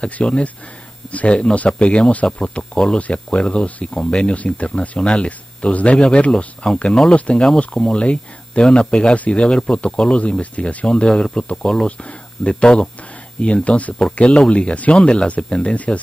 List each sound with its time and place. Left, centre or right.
0.0 s speech: left